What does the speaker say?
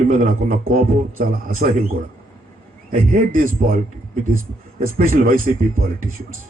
మీద నాకున్న కోపం చాలా అసహ్యం కూడా. I hate this especially YCP politicians.